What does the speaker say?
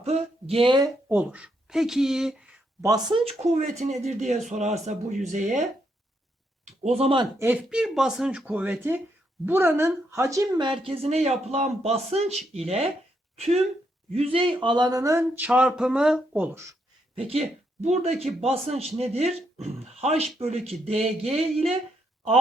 G olur. Peki basınç kuvveti nedir diye sorarsa bu yüzeye, o zaman F1 basınç kuvveti buranın hacim merkezine yapılan basınç ile tüm yüzey alanının çarpımı olur. Peki buradaki basınç nedir? H bölü 2 dG ile.